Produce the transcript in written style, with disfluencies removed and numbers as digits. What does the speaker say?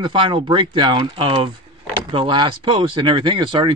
The final breakdown of the last post and everything is starting.